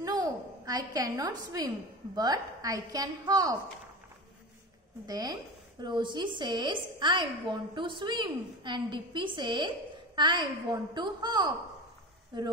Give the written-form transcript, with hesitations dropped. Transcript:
No, I cannot swim, but I can hop. Then Rosie says, I want to swim, and Dippy says, I want to hop.